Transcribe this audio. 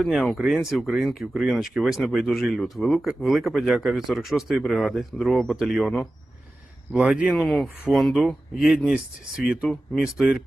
Дня, українці, українки, україночки, весь небайдужий люд. Велика, велика подяка від 46-ї бригади 2-го батальйону благодійному фонду "Єдність світу", місто Ірпінь.